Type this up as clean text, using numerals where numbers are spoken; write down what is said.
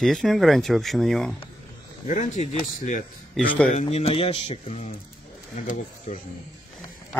Есть у него гарантия вообще на него? Гарантия 10 лет. Правда, И что? Не на ящик, но на головку тоже нет.